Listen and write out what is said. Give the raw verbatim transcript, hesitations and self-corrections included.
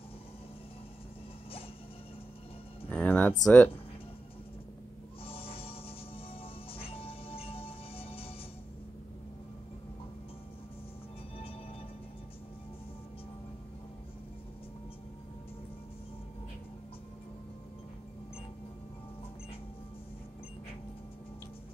And that's it.